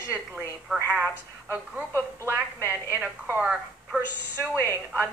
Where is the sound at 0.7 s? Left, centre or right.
Centre.